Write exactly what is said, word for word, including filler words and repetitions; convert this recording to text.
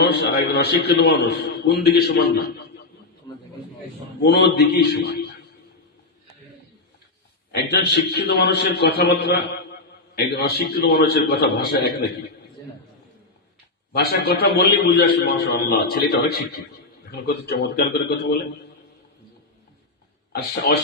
আর একজন অশিক্ষিত মানুষ কোন দিকে সমান না? কোন দিকেই সমান না। একজন শিক্ষিত মানুষের কথাবার্তা, একজন অশিক্ষিত মানুষের কথা ভাষা এক নাকি? ভাষা কথা বললেই বুঝে আসে, মাশাআল্লাহ, ছেলেটা অনেক শিক্ষিত, এখন কত চমৎকার করে কথা বলে। আর।